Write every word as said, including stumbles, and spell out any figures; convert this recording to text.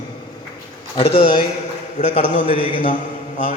അടുത്തതായി ഇവിടെ കടന്നു വന്നിരിക്കുന്ന ആ.